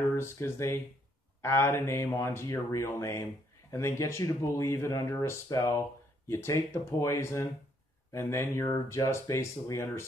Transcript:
Because they add a name onto your real name and then get you to believe it under a spell. You take the poison, and then you're just basically under.